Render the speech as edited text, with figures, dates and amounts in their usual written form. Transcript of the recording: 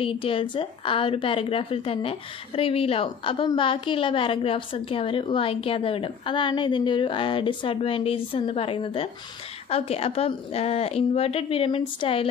Details ആ ഒരു പാരഗ്രാഫിൽ തന്നെ റിവീലാവും. അപ്പം ബാക്കിയുള്ള പാരഗ്രാഫ്സൊക്കെ അവർ വായിക്കാതെ വിടും. അതാണ് ഇതിന്റെ ഒരു ഡിസഡ്വാൻറ്റേജസ് എന്ന് പറയുന്നത്. ഓക്കെ, അപ്പം inverted pyramid style.